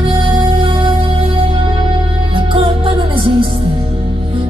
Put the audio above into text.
La colpa non esiste.